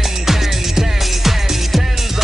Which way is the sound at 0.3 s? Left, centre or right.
Centre.